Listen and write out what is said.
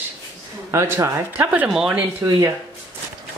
I'll try. Top of the morning to you.